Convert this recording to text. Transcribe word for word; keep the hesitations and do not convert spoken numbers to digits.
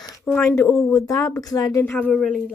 Lined it all with that because I didn't have a really